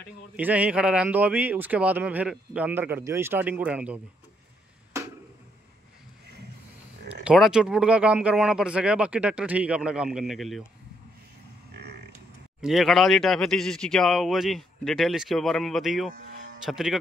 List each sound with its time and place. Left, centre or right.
0.4 s speech: centre
7.2 s speech: centre
11.7 s a sound: right
12.6 s speech: centre